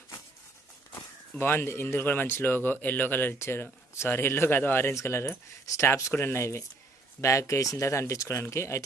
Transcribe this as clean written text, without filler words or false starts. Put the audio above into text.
బాగుంది. ఇందులో కూడా మంచి logo, yellow colour ఇచ్చారు. సారీ, ఎల్లో కాదు, orange colour. Straps కూడా ఉన్నాయి ఇవి బ్యాగ్ వేసిన తర్వాత అంటించుకోవడానికి. అయితే.